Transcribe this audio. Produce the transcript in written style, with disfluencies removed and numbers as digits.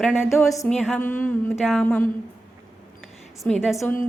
പ്രണതോസ്മ്യഹം രാമം.